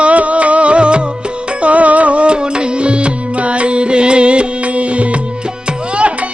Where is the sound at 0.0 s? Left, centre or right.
Right.